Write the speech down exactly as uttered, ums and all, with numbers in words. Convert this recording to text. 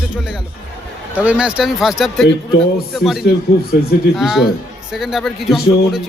চলে গেল। তবে ম্যাচটা আমি ফার্স্ট হাফ থেকে পুরোটা এই টস করতে পারিনি, সিস্টেম খুব সেন্সিটিভ বিষয়। সেকেন্ড হাফের কিছু অংশ ভীষণ। করেছি।